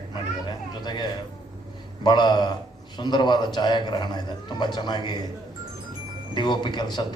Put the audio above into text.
ಮಾಡಿದ್ದಾರೆ. ಜೊತೆಗೆ ಭಾಳ ಸುಂದರವಾದ ಛಾಯಾಗ್ರಹಣ ಇದೆ. ತುಂಬ ಚೆನ್ನಾಗಿ DOP ಕೆಲಸ.